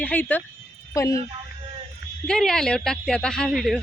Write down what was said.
आहे तर पण घरी आल्यावर टाकते आता हा व्हिडिओ.